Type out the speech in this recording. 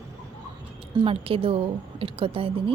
ಮಡಕೆದು ಇಟ್ಕೋತಾ ಇದ್ದೀನಿ.